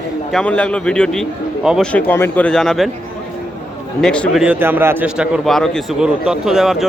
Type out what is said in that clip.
কেমন লাগলো ভিডিওটি অবশ্যই কমেন্ট করে জানাবেন। নেক্সট ভিডিওতে আমরা চেষ্টা করব আরও কিছু গরুর তথ্য দেওয়ার জন্য।